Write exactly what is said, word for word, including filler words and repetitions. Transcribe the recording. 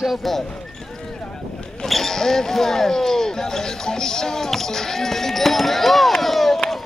And clear.